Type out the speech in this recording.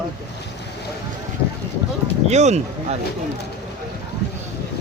Yun.